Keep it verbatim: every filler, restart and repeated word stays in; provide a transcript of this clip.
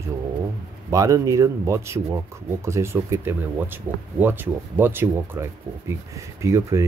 많은 일은 much work, work 셀 수 없기 때문에 much work, much work, much work라 했고 비, 비교 표현.